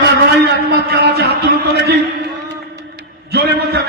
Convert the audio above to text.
নয় একমত কারা আছে হাত তুলুন তো দেখি, জোরে বলতে হবে।